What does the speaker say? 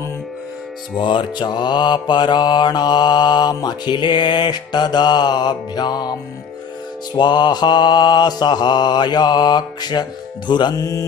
स्वार्चापराणामखिलेष्टदाभ्यां स्वाहा सहायाक्ष धुरन्धराभ्यां।